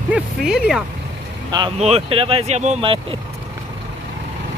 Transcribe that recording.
Minha filha. Amor, ela parecía mamá.